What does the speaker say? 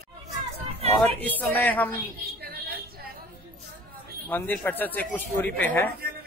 और इस समय हम मंदिर परिसर से कुछ दूरी पे हैं।